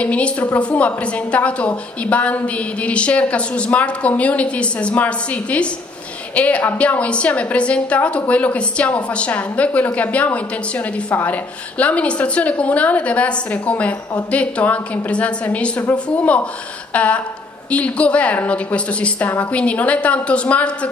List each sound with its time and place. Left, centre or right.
0.0 s a woman's voice: centre
11.8 s a woman's voice: centre